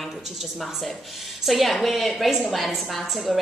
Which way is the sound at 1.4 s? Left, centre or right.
Centre.